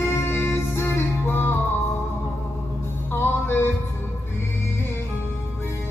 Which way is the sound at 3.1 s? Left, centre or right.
Left.